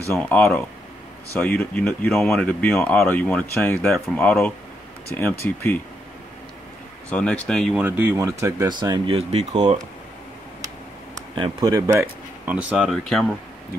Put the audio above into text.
Is on auto. So you don't want it to be on auto. You want to change that from auto to MTP. So next thing you want to do, you want to take that same USB cord and put it back on the side of the camera.